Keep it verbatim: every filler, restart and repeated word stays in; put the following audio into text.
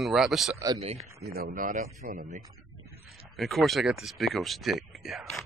Right beside me, you know, not out front of me. And of course, I got this big old stick. Yeah.